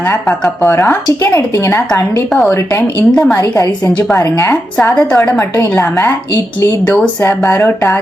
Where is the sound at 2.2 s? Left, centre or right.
Centre.